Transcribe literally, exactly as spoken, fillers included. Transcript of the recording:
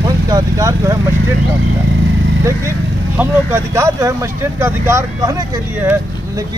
सरपंच का अधिकार जो है मजिस्ट्रेट का अधिकार है, लेकिन हम लोग का अधिकार जो है मजिस्ट्रेट का अधिकार कहने के लिए है, लेकिन।